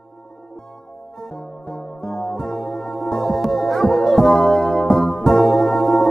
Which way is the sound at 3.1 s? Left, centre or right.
Centre.